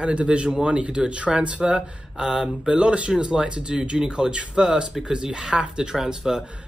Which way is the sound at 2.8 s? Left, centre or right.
Right.